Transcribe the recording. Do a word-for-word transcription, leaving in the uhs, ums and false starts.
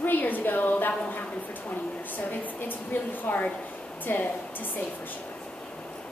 Three years ago, that won't happen for twenty years. So it's, it's really hard to, to say for sure.